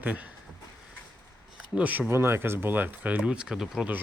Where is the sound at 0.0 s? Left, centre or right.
Centre.